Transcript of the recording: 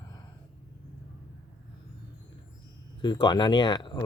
คือก่อนหน้านี้